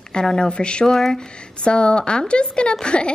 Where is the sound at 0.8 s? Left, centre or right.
Centre.